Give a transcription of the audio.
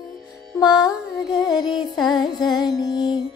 മാഗരി സസനി.